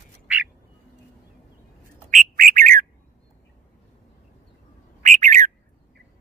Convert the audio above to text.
(no speech)